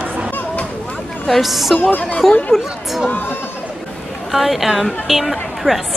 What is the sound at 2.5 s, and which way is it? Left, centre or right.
Speech, centre.